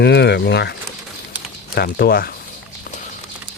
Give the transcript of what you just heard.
อ มึงอะ สามตัว